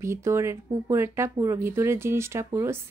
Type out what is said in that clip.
ভিতরের উপরেরটা পুরো, ভিতরের জিনিসটা পুরো।